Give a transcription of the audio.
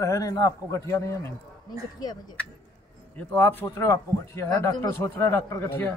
है नहीं ना, आपको गठिया नहीं है मैम? नहीं, गठिया है मुझे। ये तो आप सोच रहे हो आपको गठिया है, डॉक्टर सोच रहा है डॉक्टर गठिया है।